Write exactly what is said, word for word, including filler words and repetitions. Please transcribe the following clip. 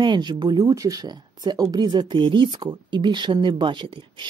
Менш болючіше – це обрізати різко і більше не бачити.